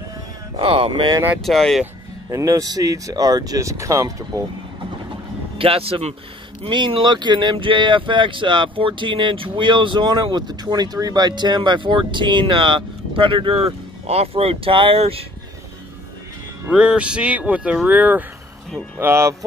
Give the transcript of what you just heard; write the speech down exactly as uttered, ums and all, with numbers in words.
Oh man, I tell you, and those seats are just comfortable. Got some mean looking M J F X uh, fourteen inch wheels on it with the twenty-three by ten by fourteen uh, Predator off-road tires. Rear seat with the rear uh,